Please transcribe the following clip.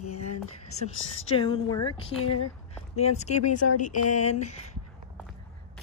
And some stone work here. Landscaping is already in.